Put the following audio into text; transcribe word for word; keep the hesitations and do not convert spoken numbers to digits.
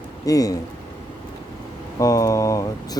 어, 주